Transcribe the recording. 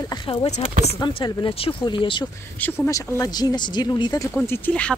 الأخوات هاد تصدمت البنات، شوفوا ليا، شوفوا ما شاء الله الجينات ديال الوليدات، ال quantité اللي.